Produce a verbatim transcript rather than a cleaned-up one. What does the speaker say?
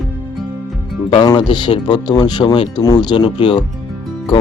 বাংলাদেশের বর্তমান সময়ে তুমুল জনপ্রিয়।